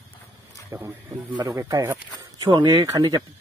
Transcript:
เดี๋ยวผมมาดูใกล้ๆครับ ช่วงนี้คันนี้จะ